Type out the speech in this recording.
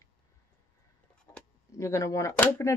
You're going to want to open it.